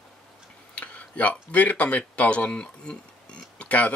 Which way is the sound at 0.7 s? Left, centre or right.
Left.